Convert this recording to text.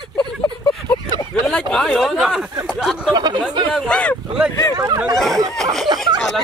វាលិចហ្មងយល់វាអត់ទុកនឹងយើងហ្មង លិចទុកនឹង។